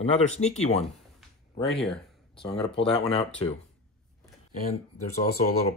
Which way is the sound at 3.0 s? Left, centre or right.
Left.